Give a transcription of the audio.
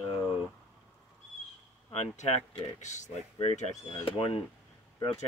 So, on tactics, like very tactical, has one barrel.